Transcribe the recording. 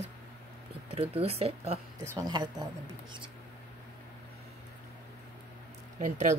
Introduce it. Oh, this one has the other bead. Lo.